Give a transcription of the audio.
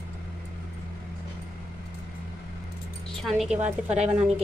छानने के बाद फ्राई बनाने के।